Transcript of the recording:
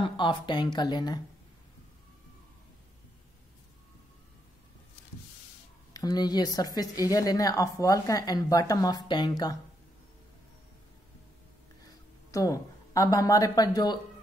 Of tank का लेना है। हमने ये सरफेस एरिया लेना है ऑफ वॉल का and bottom of tank का। तो अब हमारे पास जो